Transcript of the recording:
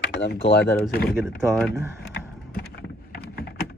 And I'm glad that I was able to get it done.